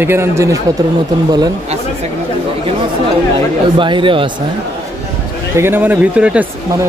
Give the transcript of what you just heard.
Second hand জিনিসপত্র নতুন বলেন, বাইরেও আছে। এখানে মানে ভিতরে এটা মানে।